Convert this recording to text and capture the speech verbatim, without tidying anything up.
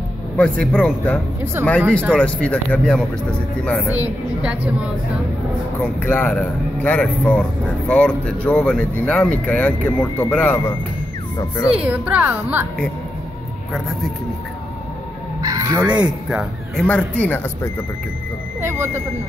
Poi sei pronta? Io sono pronta. Ma hai Visto la sfida che abbiamo questa settimana? Sì, mi piace molto. Con Clara. Clara è forte, forte, giovane, dinamica e anche molto brava. No, però... Sì, brava, ma... Eh, guardate che mica. Violetta e Martina. Aspetta perché... È vuota per noi.